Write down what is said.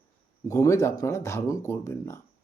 গোমেদ আপনারা ধারণ করবেন না।